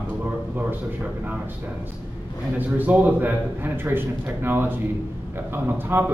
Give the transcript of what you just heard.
The lower socioeconomic status. And as a result of that, the penetration of technology on top